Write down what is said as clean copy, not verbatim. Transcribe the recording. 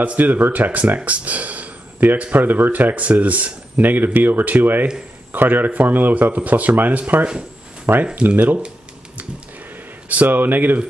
Let's do the vertex next. The x part of the vertex is negative b over 2a, quadratic formula without the plus or minus part, right? In the middle. So negative